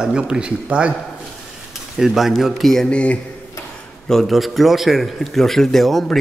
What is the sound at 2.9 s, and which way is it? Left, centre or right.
Speech, centre.